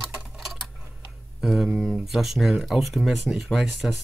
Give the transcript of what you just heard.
Sehr schnell ausgemessen. Ich weiß, dass